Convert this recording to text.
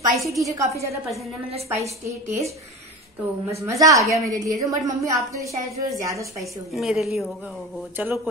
Spicy चीजें काफी ज्यादा पसंद है, मतलब स्पाइसी टेस्ट, तो मजा आ गया मेरे लिए तो। बट मम्मी आपके लिए शायद थोड़ा ज्यादा स्पाइसी हो जाएगा। मेरे लिए होगा वो, चलो।